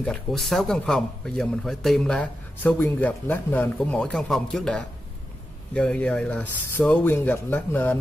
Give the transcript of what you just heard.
Gạch của 6 căn phòng. Bây giờ mình phải tìm là số viên gạch lát nền của mỗi căn phòng trước đã. Giờ là số viên gạch lát nền.